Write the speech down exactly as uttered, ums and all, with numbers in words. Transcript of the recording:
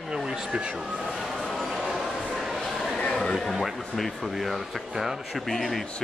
A wee special. Uh, you can wait with me for the uh, to tick down. It should be any